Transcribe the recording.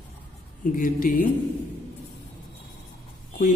Getting queen.